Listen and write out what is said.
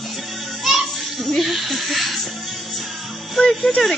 Luke, you're doing a